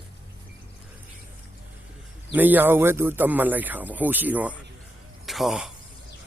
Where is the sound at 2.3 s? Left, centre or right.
Centre.